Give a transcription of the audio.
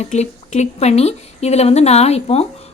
click பண்ணி இதில் வந்து நான் இப்போ